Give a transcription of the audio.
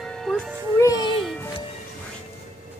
We're free!